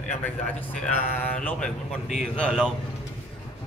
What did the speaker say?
Em đánh giá chiếc xe lốp này vẫn còn đi rất là lâu.